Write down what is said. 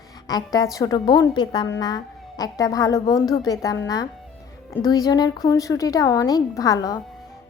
একটা ছোট বোন পেতাম না, একটা ভালো বন্ধু পেতাম না। দুইজনের খুনসুটিটা অনেক ভালো।